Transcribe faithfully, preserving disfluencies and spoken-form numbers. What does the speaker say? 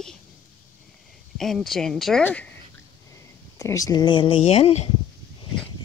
And Ginger. There's Lillian.